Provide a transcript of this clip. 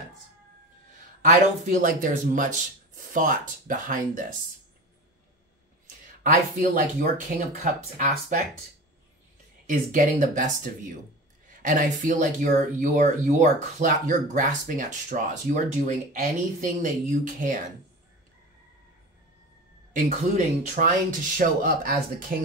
I don't feel like there's much thought behind this. I feel like your King of Cups aspect is getting the best of you. And I feel like you're grasping at straws. You are doing anything that you can, including trying to show up as the King.